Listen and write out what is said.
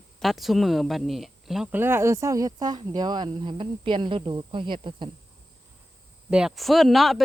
ตัดซุมื้อบัดนี้ ลาวก็เลยว่า เออ เซาเฮ็ดซะ เดี๋ยวให้มันเปลี่ยนฤดูค่อยเฮ็ดว่าซั่น แบกฟืนเนาะ